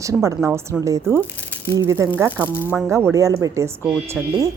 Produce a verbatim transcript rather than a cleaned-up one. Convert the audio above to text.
Tension పడనవసరం లేదు. ఈ విధంగా కమ్మంగా వడియాలు పెట్టేసుకోవచ్చండి.